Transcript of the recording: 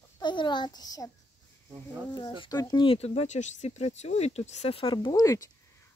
Погратися. Тут ні, тут бачиш, всі працюють, тут все фарбують.